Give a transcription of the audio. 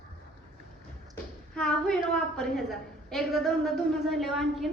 हा होईल वापर ह्याचा. एकदा दोनदा धुणं झाल्यावर आणखीन.